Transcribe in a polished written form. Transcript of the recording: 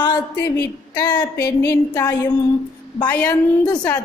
பார்த்து விட்ட பெண்ணின் தாயும் பயந்து.